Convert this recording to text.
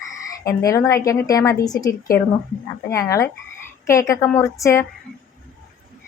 എന്തെങ്കിലും ഒന്ന് കഴിക്കാൻ കിട്ടിയാൽ മതി വെച്ചിട്ടിരിക്കുകയായിരുന്നു. അപ്പോൾ ഞങ്ങൾ കേക്കൊക്കെ മുറിച്ച്.